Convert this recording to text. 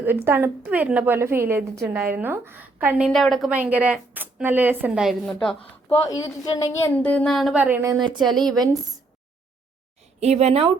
ഒരു തണുപ്പ് വരുന്ന പോലെ ഫീൽ ചെയ്തിട്ടുണ്ടായിരുന്നു. കണ്ണിന്റെ അവിടെയൊക്കെ ഭയങ്കര നല്ല രസമുണ്ടായിരുന്നു കേട്ടോ. അപ്പോൾ ഇതിട്ടിട്ടുണ്ടെങ്കിൽ എന്തെന്നാണ് പറയണതെന്ന് വെച്ചാൽ ഈവൻ ഔട്ട്.